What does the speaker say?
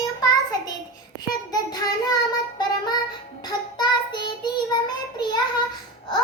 उपासते श्रद्दधाना मत्परमा भक्तास्तेतीव मे प्रियः.